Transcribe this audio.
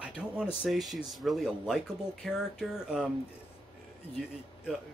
I don't want to say she's really a likable character.